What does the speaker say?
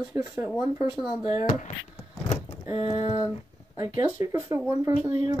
You could fit one person on there, and I guess you could fit one person here.